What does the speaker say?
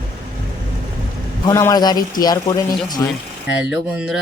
এখন আমার গাড়ি টিয়ার করে নিচ্ছি। হ্যালো বন্ধুরা।